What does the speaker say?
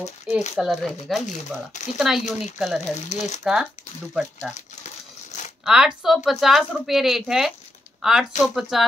एक कलर रहेगा ये वाला, कितना यूनिक कलर है। ये इसका दुपट्टा। 850 रुपये रेट है, 850।